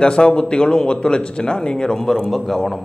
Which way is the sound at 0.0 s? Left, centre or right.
Left.